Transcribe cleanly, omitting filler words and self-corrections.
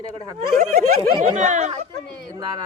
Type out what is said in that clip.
না। না।